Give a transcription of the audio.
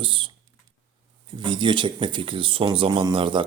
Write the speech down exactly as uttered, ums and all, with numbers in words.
Video çekme fikri son zamanlarda.